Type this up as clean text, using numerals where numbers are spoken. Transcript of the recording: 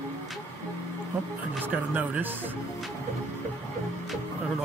Oh, I just got a notice. I don't know.